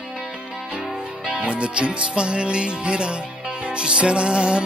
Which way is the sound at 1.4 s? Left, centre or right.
Right.